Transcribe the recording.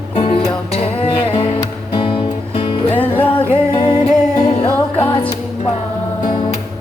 ကိုတယောက်တည်းဝင်လာခဲ့တဲ့လောကကြီးမှာ။